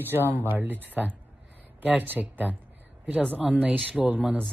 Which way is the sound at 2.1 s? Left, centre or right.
Right.